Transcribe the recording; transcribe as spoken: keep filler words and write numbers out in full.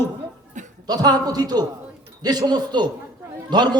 তথাকথিত যে সমস্ত ধর্ম।